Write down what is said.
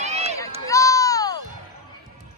Go!